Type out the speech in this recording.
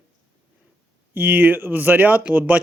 І заряд, от бачите.